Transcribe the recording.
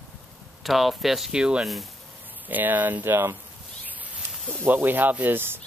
Tall fescue, and what we have is